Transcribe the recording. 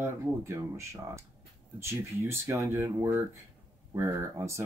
But we'll give them a shot. The GPU scaling didn't work, where on